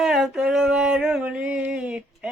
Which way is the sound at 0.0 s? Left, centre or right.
Centre.